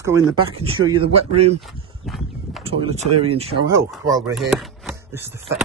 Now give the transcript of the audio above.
Go in the back and show you the wet room, toilet area and shower. Oh, while we're here, this is the